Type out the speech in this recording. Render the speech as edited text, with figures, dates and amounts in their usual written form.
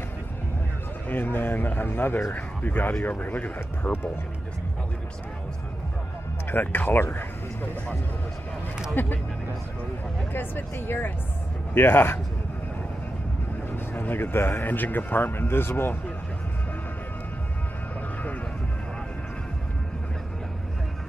And then another Bugatti over here. Look at that purple. That color. It goes with the Urus. Yeah. And look at the engine compartment visible.